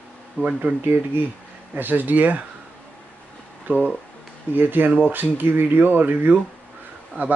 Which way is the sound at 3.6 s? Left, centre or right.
Right.